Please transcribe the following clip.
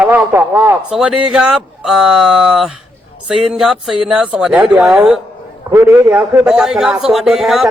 รอบสองรอบ สวัสดีครับ ซีนครับซีนนะสวัสดี แล้วเดี๋ยว ด้วยนะ คู่นี้เดี๋ยวขึ้นมาจับฉลาก บอยครับสวัสดีครับ ตัวแทน.